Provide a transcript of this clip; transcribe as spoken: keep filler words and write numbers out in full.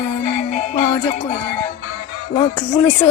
Ağaca koyacağım. Lan küfürlü.